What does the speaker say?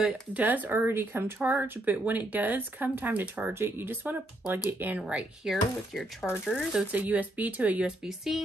It does already come charged, but when it does come time to charge it, you just want to plug it in right here with your charger. So it's a USB to a USB-C.